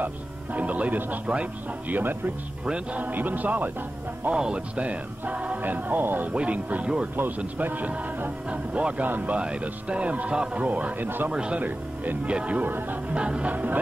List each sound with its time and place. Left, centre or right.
0.0 s speech: right
2.0 s speech: right
2.6 s speech: right
3.0 s speech: right
4.3 s speech: centre; by 6.3 s right
6.3 s speech: right
9.4 s speech: centre
11.6 s speech: right
12.7 s speech: right
13.1 s speech: right